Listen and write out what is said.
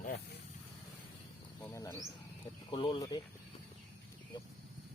เนี่ย โมเมนต์นั้นเฮ็ดคนล้นเลยดิ ยก